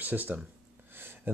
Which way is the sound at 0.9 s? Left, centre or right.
Right.